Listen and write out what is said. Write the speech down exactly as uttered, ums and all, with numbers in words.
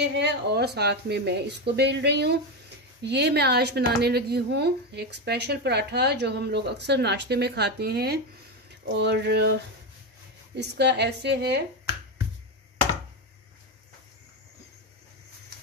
है और साथ में मैं इसको बेल रही हूँ। ये मैं आज बनाने लगी हूँ एक स्पेशल पराठा जो हम लोग अक्सर नाश्ते में खाते हैं और इसका ऐसे है।